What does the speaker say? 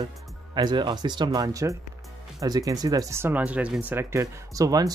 As a system launcher. As you can see, the system launcher has been selected. So once